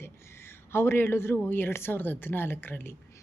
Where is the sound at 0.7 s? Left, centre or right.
Left.